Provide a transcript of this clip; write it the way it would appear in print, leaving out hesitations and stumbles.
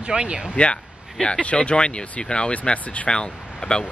Join you. Yeah, she'll join you, so you can always message Fallon about